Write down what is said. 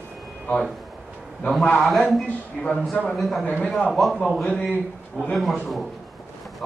طيب لو ما اعلنتش يبقى المسابقة اللي انت هتعملها باطله وغير إيه؟ وغير مشروعه.